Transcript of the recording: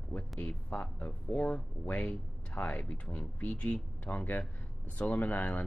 With a four-way tie between Fiji, Tonga, the Solomon Islands,